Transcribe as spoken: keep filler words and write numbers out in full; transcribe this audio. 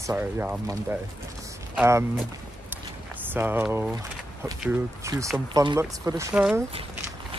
Sorry, yeah, on Monday. Um, so hopefully we'll choose some fun looks for the show.